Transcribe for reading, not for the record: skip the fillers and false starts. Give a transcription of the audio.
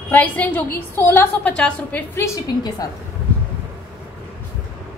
Price range होगी 1650 रुपये free shipping के साथ।